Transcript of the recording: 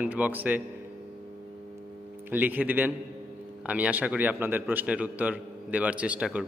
বক্সে লিখে দিবেন। আমি আশা করি আপনাদের প্রশ্নের উত্তর দেওয়ার চেষ্টা করব।